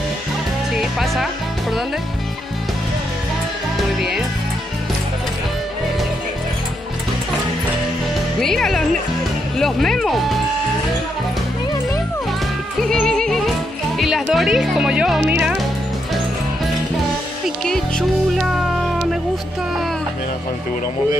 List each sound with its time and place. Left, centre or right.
0.7 s speech: centre
8.4 s speech: centre
12.8 s yodeling: centre
13.9 s speech: centre
17.6 s music: centre